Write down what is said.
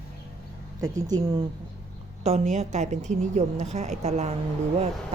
แต่จริงๆ ตอนนี้กลายเป็นที่นิยมนะคะไอ้ตารางหรือว่า